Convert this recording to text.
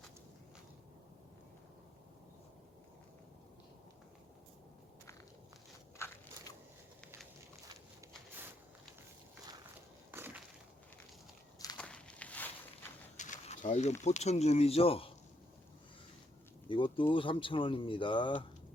자, 이건 포천줌이죠. 이것도 3,000원입니다.